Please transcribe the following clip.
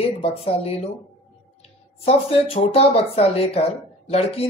एक बक्सा ले लो। सबसे छोटा बक्सा लेकर लड़की।